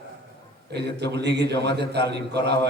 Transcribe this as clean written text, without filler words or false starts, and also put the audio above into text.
এই যে তবলিগি জমাতে তালিম করা হয়।